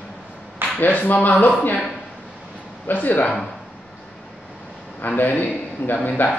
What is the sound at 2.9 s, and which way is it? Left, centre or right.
Speech, left.